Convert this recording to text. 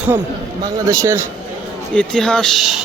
প্রথম বাংলাদেশের ইতিহাস।